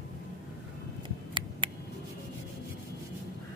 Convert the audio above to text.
(no speech)